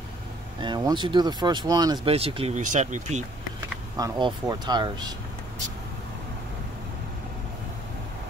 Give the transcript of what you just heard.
And once you do the first one, it's basically reset, repeat on all four tires.